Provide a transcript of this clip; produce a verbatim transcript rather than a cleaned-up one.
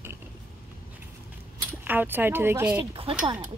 Outside to the gate. Clip on it.